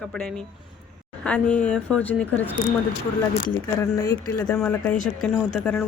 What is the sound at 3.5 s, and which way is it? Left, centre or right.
Speech, centre.